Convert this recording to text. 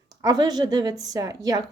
А ви вже дивитеся, як.